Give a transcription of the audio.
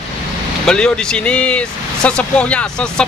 Beliau di sini sesepuhnya.